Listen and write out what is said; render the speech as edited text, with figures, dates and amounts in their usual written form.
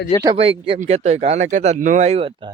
જેઠાભાઈ કેમ કેતો હોય કે આના કરતા ન આવ્યો હતા.